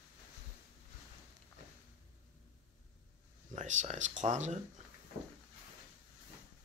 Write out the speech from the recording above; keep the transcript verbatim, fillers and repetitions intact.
Nice size closet.